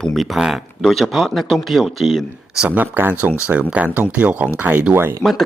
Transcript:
ภูมิภาค โดยเฉพาะนักท่องเที่ยวจีนสำหรับการส่งเสริมการท่องเที่ยวของไทยด้วยมาตร